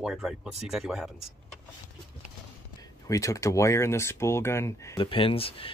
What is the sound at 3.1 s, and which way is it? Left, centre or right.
Speech, centre.